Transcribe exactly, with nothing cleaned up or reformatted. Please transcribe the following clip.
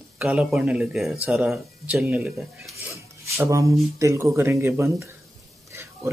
काला पड़ने लगा है, सारा जलने लगा है। अब हम तेल को करेंगे बंद और।